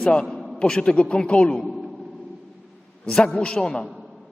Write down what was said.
Pośród tego konkolu, zagłuszona.